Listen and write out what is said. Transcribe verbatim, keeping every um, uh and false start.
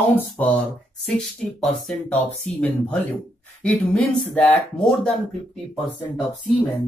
Accounts for sixty percent of semen volume. It means that more than fifty percent of semen.